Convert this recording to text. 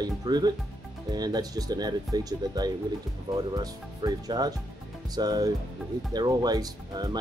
Improve it, and that's just an added feature that they are willing to provide to us free of charge. So they're always